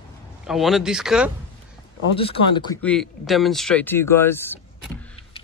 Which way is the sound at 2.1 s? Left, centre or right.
Centre.